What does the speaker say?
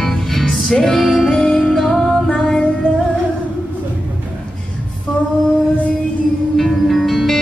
Saving all my love for you.